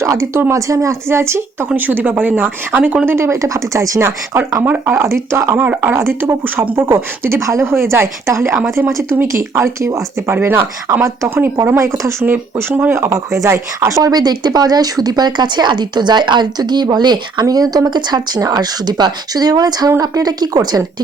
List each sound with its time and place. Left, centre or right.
0.0 s speech: right
3.1 s a woman's voice: right
5.5 s speech: right
5.9 s a woman's voice: right
10.3 s a woman's voice: right
13.0 s speech: right
17.4 s speech: right